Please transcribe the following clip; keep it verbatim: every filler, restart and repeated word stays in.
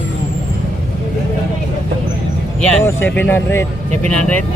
Yan. Ito, seven hundred. seven hundred.